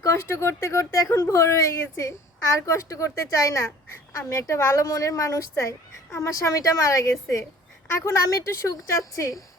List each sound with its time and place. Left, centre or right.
0.0 s a woman's voice: left
7.9 s a woman's voice: left